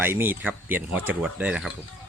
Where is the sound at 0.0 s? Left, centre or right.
Centre.